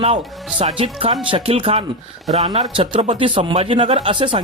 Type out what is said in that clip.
नाव साजिद खान शकील खान, राहणार छत्रपती संभाजीनगर असे सांगितले.